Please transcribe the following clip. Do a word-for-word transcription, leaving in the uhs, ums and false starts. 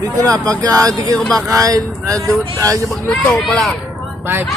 Dito na, pagka hindi kayo kumakain, ano, ayaw nyo magluto pala. Five.